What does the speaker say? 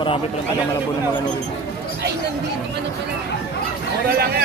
Marami pa lang taga Malabon na magano rito. Ay, nandito ka na pala. Mura lang yan.